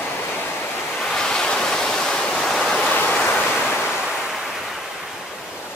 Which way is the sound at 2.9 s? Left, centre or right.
Left.